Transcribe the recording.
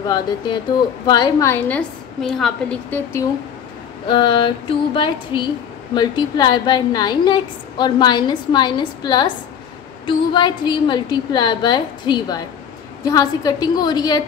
करवा देते हैं। तो y minus मैं यहाँ पे लिख देती हूँ 2/3 multiply by 9x और minus minus plus 2/3 multiply by 3y। यहाँ से कटिंग हो रही है।